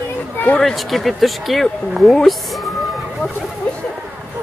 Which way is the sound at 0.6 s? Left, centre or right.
Centre.